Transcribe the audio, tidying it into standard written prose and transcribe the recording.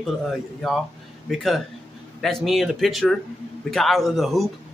Y'all, because that's me in the picture, because I was the hoop.